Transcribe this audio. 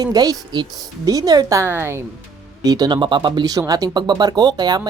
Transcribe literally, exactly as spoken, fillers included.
Guys, it's dinner time! Dito na mapapabilis yung ating pagbabarko kaya.